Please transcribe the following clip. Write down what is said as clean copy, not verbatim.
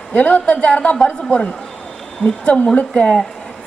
75,000 தான் பரிசு பொருள். மிச்சம் முழுக்க.